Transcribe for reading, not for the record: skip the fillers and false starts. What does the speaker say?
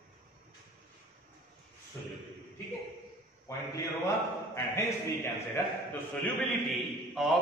Solubility. ठीक है, point clear हुआ? And hence we can say that the solubility of